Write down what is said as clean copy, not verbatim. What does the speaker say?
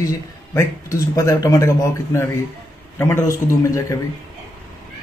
भाई तुझको पता है टमाटर का भाव कितना है अभी, टमाटर उसको दो मिल जाके अभी।